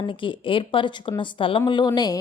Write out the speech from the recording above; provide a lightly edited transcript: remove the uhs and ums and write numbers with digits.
ఏర్పరచుకున్న స్థలములోనే.